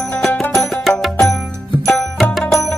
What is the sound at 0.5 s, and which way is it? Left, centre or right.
Music, centre.